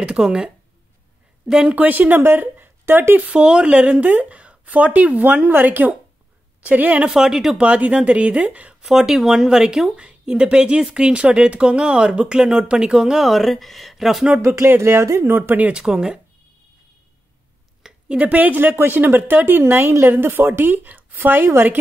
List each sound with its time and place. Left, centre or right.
0.0 s speech: centre
1.5 s speech: centre
1.8 s speech: right
2.1 s speech: right
3.3 s speech: right
7.1 s speech: centre
7.6 s speech: right
8.8 s speech: centre
14.8 s speech: right
15.7 s speech: centre
17.8 s speech: right
18.6 s a woman's voice: right